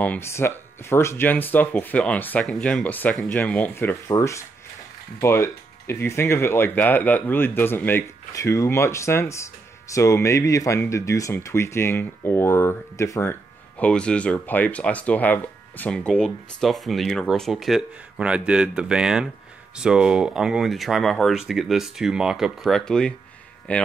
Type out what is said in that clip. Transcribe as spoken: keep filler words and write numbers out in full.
Um, first gen stuff will fit on a second gen, but second gen won't fit a first. But if you think of it like that, that really doesn't make too much sense. So maybe if I need to do some tweaking or different hoses or pipes, I still have some gold stuff from the universal kit when I did the van. So I'm going to try my hardest to get this to mock up correctly. And